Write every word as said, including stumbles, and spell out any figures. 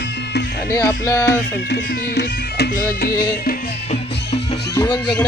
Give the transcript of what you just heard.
आणि आपल्या संस्कृतीत आपल्याला जे जीवन जगण्या.